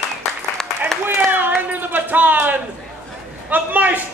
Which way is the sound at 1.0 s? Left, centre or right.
Right.